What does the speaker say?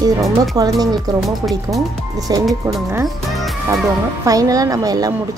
இது ரொம்ப குழந்தைங்களுக்கு ரொம்ப பிடிக்கும். இது செஞ்சு கொடுங்க, சாப்பிடுவாங்க. ஃபைனலாக நம்ம எல்லாம் முடிச்சு.